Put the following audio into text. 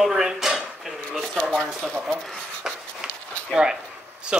Motor in, and let's start wiring stuff up, huh? All right. So.